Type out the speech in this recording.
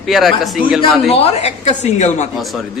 পেয়ারা একটা সিঙ্গেল মাদি। নর একটা সিঙ্গেল মাদি। ও সরি।